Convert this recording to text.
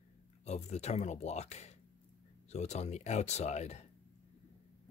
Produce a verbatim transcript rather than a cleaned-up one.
of the terminal block. So it's on the outside.